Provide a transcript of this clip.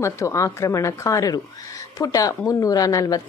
ಮತ್ತು ಆಕ್ರಮಣಕಾರರು, ಪುಟ 340.